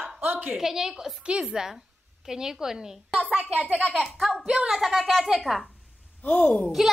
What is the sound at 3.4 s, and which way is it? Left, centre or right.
Speech, left.